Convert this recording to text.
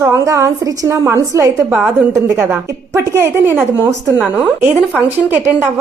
Strong గా answer ఇచ్చిన మనసులో అయితే బాధ ఉంటుంది కదా. ఇప్పటికే అయితే నేను అది మోస్తున్నాను. ఏదైనా ఫంక్షన్ కి అటెండ్.